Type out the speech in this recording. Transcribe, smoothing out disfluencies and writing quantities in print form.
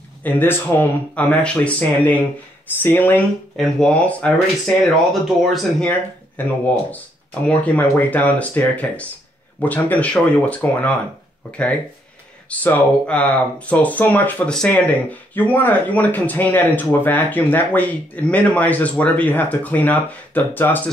In this home, I'm actually sanding ceiling and walls. I already sanded all the doors in here and the walls. I'm working my way down the staircase, which I'm going to show you what's going on, okay? So much for the sanding. You wanna contain that into a vacuum. That way it minimizes whatever you have to clean up. The dust is